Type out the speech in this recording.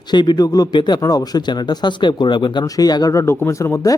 সেই ভিডিওগুলো পেতে আপনারা অবশ্যই চ্যানেলটা সাবস্ক্রাইব করে রাখবেন, কারণ সেই 11টা ডকুমেন্টসের মধ্যে।